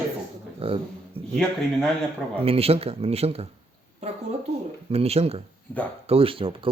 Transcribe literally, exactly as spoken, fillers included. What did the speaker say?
Є кримінальне провадження. Мельниченка? Мельниченка? Прокуратури. Мельниченка? Да. Колишнього.